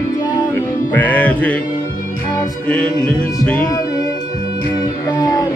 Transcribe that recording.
Magic in this beat.